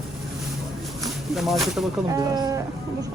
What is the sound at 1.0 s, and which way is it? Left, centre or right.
Speech, centre.